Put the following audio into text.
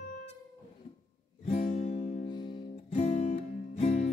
(no speech)